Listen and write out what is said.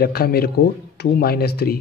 रखा है मेरे को 2 - 3।